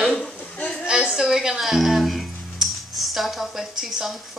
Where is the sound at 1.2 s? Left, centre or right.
Centre.